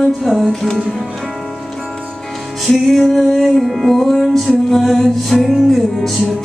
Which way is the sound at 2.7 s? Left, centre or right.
Centre.